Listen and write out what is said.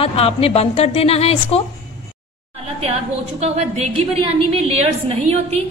आपने बंद कर देना है इसको। मसाला तैयार हो चुका हुआ है। देगी बिरयानी में लेयर्स नहीं होती।